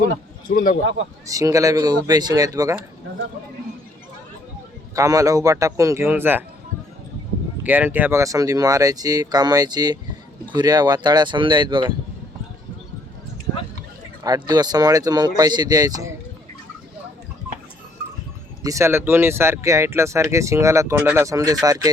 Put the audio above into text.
सोडून दाखवा. शिंगाला बघा, उभे शिंग आहेत बघा. कामाला उभा टाकून घेऊन जा, गॅरंटी आहे बघा. समधी मारायची, कामायची, घुऱ्या वाताळ्या समध्या आहेत बघा. 8 दिवस सांभाळायचं, मग पैसे द्यायचे. दिसायला दोन्ही सारखे, हाईटला सारखे, शिंगाला तोंडाला समजे सारखे.